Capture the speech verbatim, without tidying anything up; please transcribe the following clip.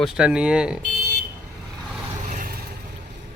Poster নিয়ে।